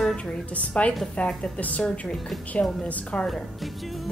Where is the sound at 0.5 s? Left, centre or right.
Left.